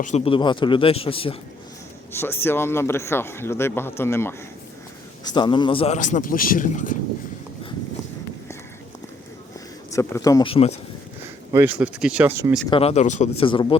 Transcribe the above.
Що тут буде багато людей, щось я вам набрехав. Людей багато нема. Станом на зараз на площі Ринок. Це при тому, що ми вийшли в такий час, що міська рада розходиться з роботи.